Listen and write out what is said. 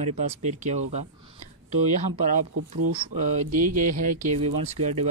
हमारे पास फिर क्या होगा? तो यहाँ पर आपको प्रूफ दिए गए हैं कि v1 square.